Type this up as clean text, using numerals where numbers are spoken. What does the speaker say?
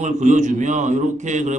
그려주면 이렇게.